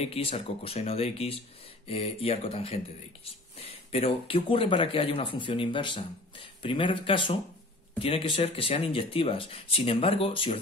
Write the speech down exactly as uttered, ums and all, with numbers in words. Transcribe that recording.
X, arcocoseno de x eh, y arcotangente de x. Pero, ¿qué ocurre para que haya una función inversa? Primer caso, tiene que ser que sean inyectivas. Sin embargo, si os